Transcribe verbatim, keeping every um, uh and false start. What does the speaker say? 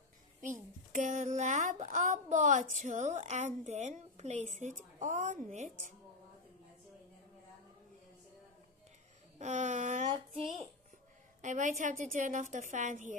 We grab a bottle and then place it on it. Uh, see, I might have to turn off the fan here.